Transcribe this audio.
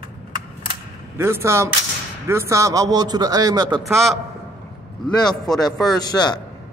This time I want you to aim at the top left for that first shot.